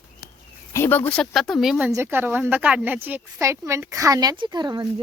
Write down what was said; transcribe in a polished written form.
हे बघू शकता तुम्ही, म्हणजे करवंद काढण्याची एक्साइटमेंट, खाण्याची खरं म्हणजे.